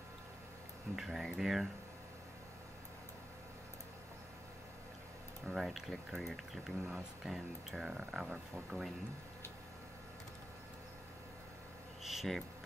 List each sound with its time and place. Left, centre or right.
0.9 s speech: centre
5.5 s speech: centre
12.0 s insect: centre